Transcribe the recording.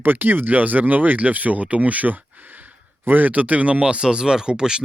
Ріпаків, для зернових, для всього, тому що вегетативна маса зверху почне.